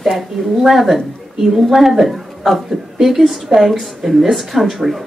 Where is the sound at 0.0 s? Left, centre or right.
Centre.